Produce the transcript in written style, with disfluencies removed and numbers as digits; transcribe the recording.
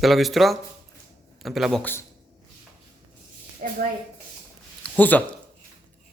પેલા બિસ્તરો અને પેલા બોક્સ. એ ભાઈ. હું સર.